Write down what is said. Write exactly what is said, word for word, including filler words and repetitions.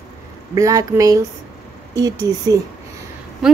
blackmails, et cetera.